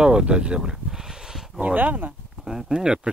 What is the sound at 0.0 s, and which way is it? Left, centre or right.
Speech, right.